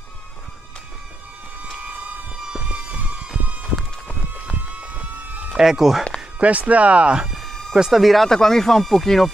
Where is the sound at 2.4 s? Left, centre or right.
Centre.